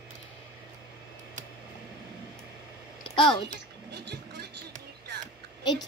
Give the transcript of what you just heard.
Oh. It just glitches you stuck. It's.